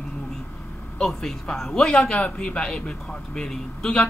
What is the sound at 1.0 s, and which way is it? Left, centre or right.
A man's voice, centre.